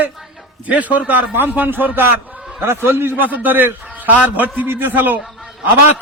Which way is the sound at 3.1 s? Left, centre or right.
Right.